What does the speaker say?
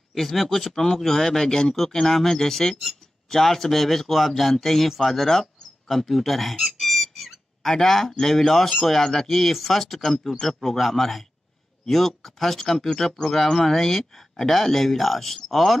इसमें कुछ प्रमुख जो है वैज्ञानिकों के नाम हैं, जैसे चार्ल्स बेबेज को आप जानते ही हैं, father of computer हैं। अडा लेविलॉस को याद रखिए, ये first computer programmer है। जो first computer programmer है ये अडा लेविलास। और